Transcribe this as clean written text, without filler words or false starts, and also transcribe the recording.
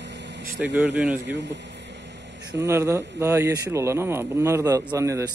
İşte gördüğünüz gibi bu şunlar da daha yeşil olan ama bunlar da zannedersem.